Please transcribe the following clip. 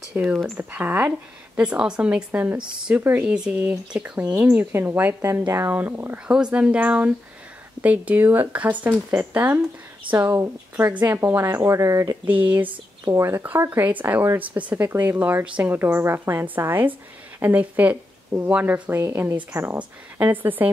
To the pad. This also makes them super easy to clean. You can wipe them down or hose them down. They do custom fit them. So for example, when I ordered these for the car crates, I ordered specifically large single door Ruffland size, and they fit wonderfully in these kennels. And it's the same